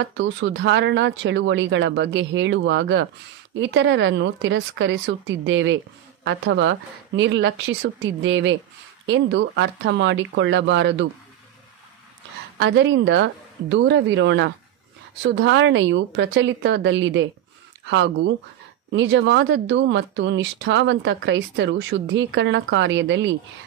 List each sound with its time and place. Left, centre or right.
0.0 s speech: right
12.5 s speech: right